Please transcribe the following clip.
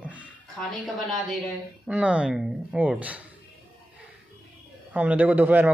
खाने का बना दे रहे। नहीं, ओट्स हमने देखो दोपहर में।